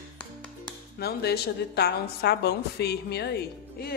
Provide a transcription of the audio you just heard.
Não deixa de estar um sabão firme aí. E